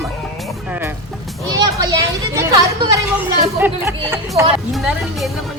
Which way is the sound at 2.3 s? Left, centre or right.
Centre.